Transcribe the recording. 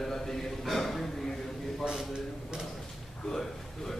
About being able to volunteer and being able to be a part of the process. Good, good.